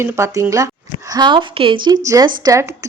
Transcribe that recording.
பார்த்தீங்களா? Half KG just at.